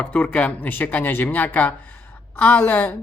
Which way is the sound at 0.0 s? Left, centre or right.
Centre.